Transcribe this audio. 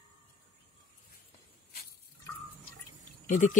ಇದಕ್ಕೆ.